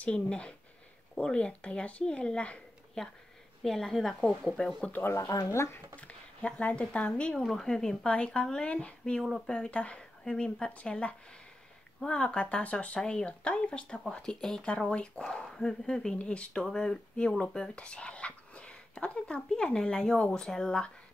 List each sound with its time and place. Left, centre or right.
0.0 s speech: left
5.5 s speech: left
5.9 s speech: left
8.1 s speech: left